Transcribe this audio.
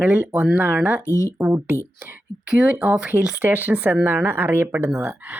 ഒന്നാണ് ഈ Ooty. Queen of hill stations എന്നാണ് അറിയപ്പെടുന്നത്.